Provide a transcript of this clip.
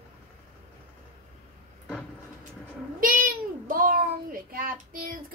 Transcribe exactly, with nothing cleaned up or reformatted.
Bing bong, the captain's